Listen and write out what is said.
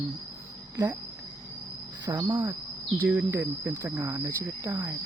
และ สามารถยืนเด่นเป็นสง่าในชีวิตได้